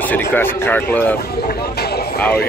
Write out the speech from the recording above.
City Classic Car Club out.